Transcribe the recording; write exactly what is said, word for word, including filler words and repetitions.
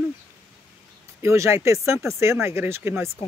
E hoje vai ter Santa Ceia na igreja que nós